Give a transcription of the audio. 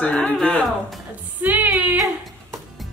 I don't know. Let's see.